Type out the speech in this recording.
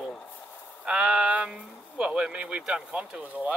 Well, I mean, we've done contours all